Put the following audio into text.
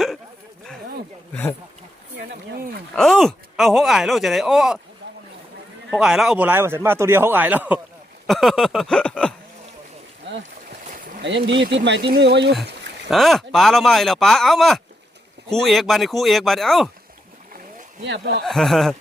เอ้า เอาของอ้ายเราจะได้ โอ้ ของอ้ายเราเอาบ่หลายว่าซั่น มาตัวเดียวของอ้ายเรา แต่ยังดีติดไม้ติดมือมาอยู่ ฮะ ปลาเรามาอีกแล้ว ปลา เอามา คู่เอกบาดนี้ คู่เอกบาดนี้ เอ้า เนี่ยพ่อ